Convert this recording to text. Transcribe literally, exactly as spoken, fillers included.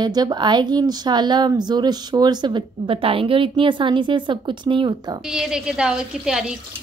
जब आएगी इंशाल्लाह हम ज़ोर शोर से बताएंगे और इतनी आसानी से सब कुछ नहीं होता। ये देखिए, दावत की तैयारी।